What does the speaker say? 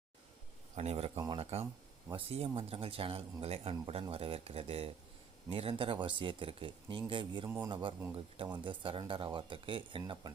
அனைவருக்கும் வணக்கம். வசிய மந்திரங்கள் சேனல் உங்களை அன்புடன் வரவேற்கிறது. நிரந்தர வசியத்திற்கு நீங்கள் விரும்பும் நபர் உங்ககிட்ட வந்து சரண்டர் ஆகிறதுக்கு என்ன பண்ணுறது?